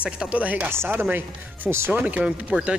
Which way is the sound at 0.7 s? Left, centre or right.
Right.